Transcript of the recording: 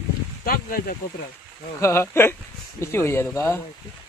टाक जायचा कोपऱ्यात. पिशवी होई तुका.